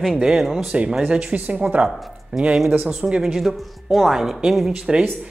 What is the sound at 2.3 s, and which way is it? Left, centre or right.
Speech, centre.